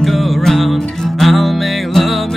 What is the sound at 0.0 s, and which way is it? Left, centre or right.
Music, centre.